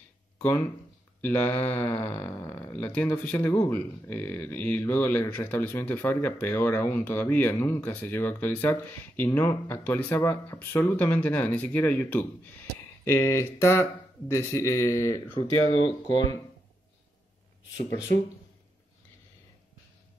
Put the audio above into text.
Con la tienda oficial de Google. Y luego el restablecimiento de fábrica, peor aún todavía, nunca se llegó a actualizar y no actualizaba absolutamente nada, ni siquiera YouTube. Está ruteado con SuperSU.